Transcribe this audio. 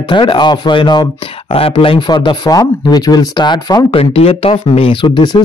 Method of applying for the form, which will start from 20th of May. So this is